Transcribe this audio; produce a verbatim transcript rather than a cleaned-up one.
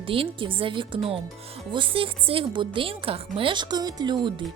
Будинків за вікном. В усіх цих будинках мешкають люди.